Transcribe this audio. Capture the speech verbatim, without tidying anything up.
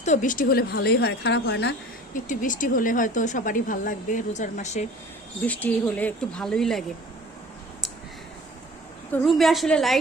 তো বৃষ্টি হলে ভালোই হয়, খারাপ হয় না। একটু বৃষ্টি হলে হয়তো সবারই ভাল লাগবে। রোজার মাসে বৃষ্টি হলে একটু ভালোই লাগে। তো রুমে আসলে লাইট।